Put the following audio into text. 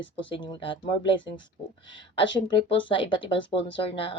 Po sa inyong lahat. More blessings po. At syempre po sa iba't ibang sponsor na.